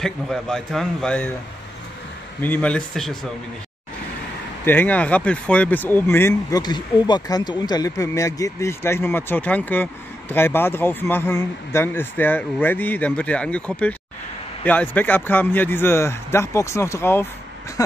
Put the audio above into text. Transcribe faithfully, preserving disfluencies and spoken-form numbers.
Heck noch erweitern, weil minimalistisch ist irgendwie nicht. Der Hänger rappelt voll bis oben hin, wirklich Oberkante, Unterlippe, mehr geht nicht. Gleich nochmal zur Tanke, drei Bar drauf machen, dann ist der ready, dann wird der angekoppelt. Ja, als Backup kam hier diese Dachbox noch drauf.